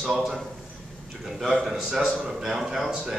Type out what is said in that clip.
Consultant to conduct an assessment of downtown standards.